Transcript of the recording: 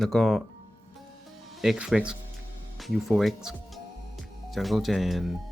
แล้วก็ X-Rex U4X Jungle Jan.